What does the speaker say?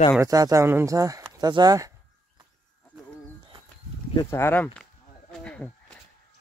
हाम्रो चाचा हुनुहुन्छ। चाचा के छ, आराम?